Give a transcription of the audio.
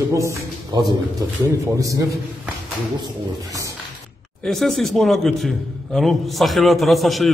გაძლევთ და თქვენ ითვალისწინებთ როგორც ყოველთვის. ეს ის მონაკვეთი, ანუ სახელად რაც არ.